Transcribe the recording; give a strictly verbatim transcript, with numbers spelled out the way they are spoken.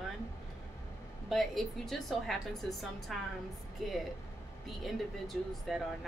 But if you just so happen to sometimes get the individuals that are